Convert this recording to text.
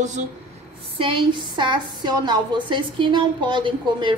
Sensacional. Vocês que não podem comer